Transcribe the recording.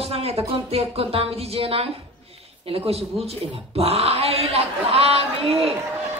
Nan e ta konta mi di dje nan. El a kohe su bulchi, el a bai laga mi.